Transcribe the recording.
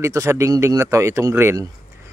Dito sa dingding na to, itong green.